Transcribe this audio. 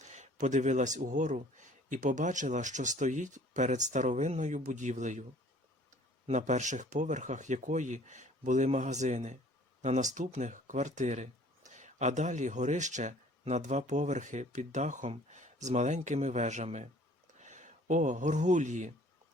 Подивилась угору і побачила, що стоїть перед старовинною будівлею, на перших поверхах якої були магазини, на наступних квартири, а далі горище на два поверхи під дахом з маленькими вежами. О, горгульї!